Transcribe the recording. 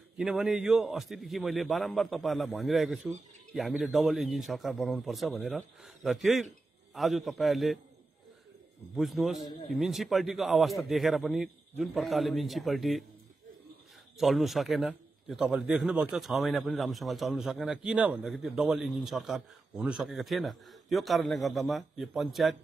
किनभने यो अस्तिदेखि मैले बारम्बार तपाईँहरूलाई भनिरहेको छु कि हामीले डबल इन्जिन सरकार बनाउनुपर्छ भनेर, र त्यही आज तपाईँहरूले बुझ्नुहोस् कि म्युनिसिपालिटीको अवस्था देखेर पनि जुन प्रकारले म्युनिसिपालिटी चल्नु सकेन त्यो तपाईँले देख्नुभएको छ। 6 महिना पनि राम्रोसँगले चल्नु सकेन। किन भन्दाखेरि त्यो डबल इन्जिन सरकार हुनु सकेको थिएन। त्यो कारणले गर्दामा यो पञ्चायत।